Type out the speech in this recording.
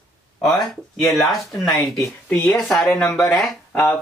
और ये लास्ट 90। तो ये सारे नंबर हैं।